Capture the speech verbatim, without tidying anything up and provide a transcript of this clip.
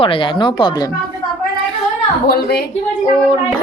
করা যায়, no problem. বলবে ওর।